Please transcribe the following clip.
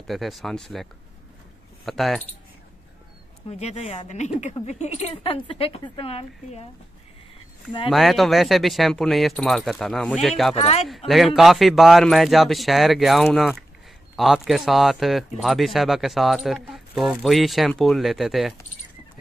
थे सनसिल्क, पता है? मुझे तो याद नहीं कभी सनसिल्क इस्तेमाल किया। मैं तो वैसे भी शैम्पू नहीं इस्तेमाल करता ना, मुझे क्या पता। लेकिन काफ़ी बार मैं जब शहर गया हूँ ना आपके साथ, भाभी साहबा के साथ, तो वही शैम्पू लेते थे।